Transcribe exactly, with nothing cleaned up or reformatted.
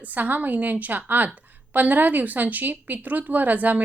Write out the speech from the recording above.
सहा महिन्यांच्या आत पंधरा दिवसांची पितृत्व रजा.